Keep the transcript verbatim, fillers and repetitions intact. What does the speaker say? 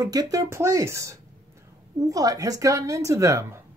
Forget their place. What has gotten into them?